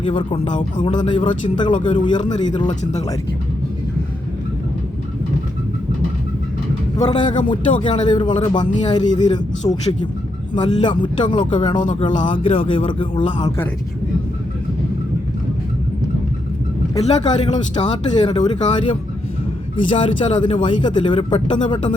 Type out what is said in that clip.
ഇവർക്കുണ്ടാവും. അതുകൊണ്ട് തന്നെ ഇവരുടെ ചിന്തകളൊക്കെ ഒരു ഉയർന്ന രീതിയിലുള്ള ചിന്തകളായിരിക്കും. ഇവരുടെയൊക്കെ മുറ്റമൊക്കെ ആണെങ്കിൽ ഇവർ വളരെ ഭംഗിയായ രീതിയിൽ സൂക്ഷിക്കും. നല്ല മുറ്റങ്ങളൊക്കെ വേണമെന്നൊക്കെയുള്ള ആഗ്രഹമൊക്കെ ഇവർക്ക് ഉള്ള ആൾക്കാരായിരിക്കും. എല്ലാ കാര്യങ്ങളും സ്റ്റാർട്ട് ചെയ്യാനായിട്ട് ഒരു കാര്യം വിചാരിച്ചാൽ അതിന് വൈകത്തില്ല. ഇവർ പെട്ടെന്ന് പെട്ടെന്ന്.